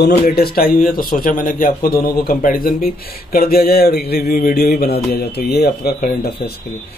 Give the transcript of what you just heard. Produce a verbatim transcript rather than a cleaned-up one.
दोनों लेटेस्ट आई हुई है, तो सोचा मैंने कि आपको दोनों को कंपैरिजन भी कर दिया जाए और एक रिव्यू वीडियो भी बना दिया जाए। तो ये आपका करंट अफेयर्स के लिए।